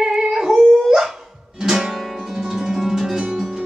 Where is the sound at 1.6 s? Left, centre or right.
Centre.